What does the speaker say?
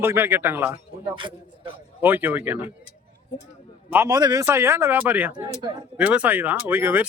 50 மேலே கேட்டாங்களா? ஓகே ஓகேண்ணா. நாம வந்து விவசாயியா இல்லை வியாபாரியா? விவசாயி தான். ஓகே.